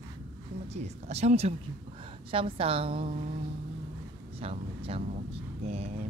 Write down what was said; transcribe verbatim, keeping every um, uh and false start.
気持ちいいですか？あ、シャムちゃんも来た。シャムさん。シャムちゃんも来て。